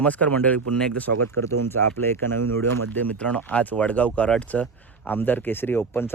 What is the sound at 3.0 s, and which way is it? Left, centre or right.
Speech, left.